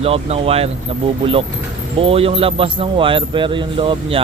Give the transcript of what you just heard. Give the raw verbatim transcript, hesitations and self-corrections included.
Loob ng wire nabubulok. Buo yung labas ng wire pero yung loob niya.